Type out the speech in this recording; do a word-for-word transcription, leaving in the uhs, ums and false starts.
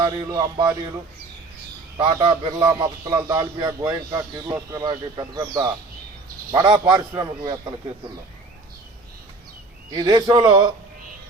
అదానీలు, అంబానీలు, టాటా, బిర్లా, మఫత్లాల్, దాల్మియా, గోయంకా, కిర్లోస్కర్ లాంటి పెద్ద పెద్ద బడా పారిశ్రామికవేత్తల చేతుల్లో. ఈ దేశంలో.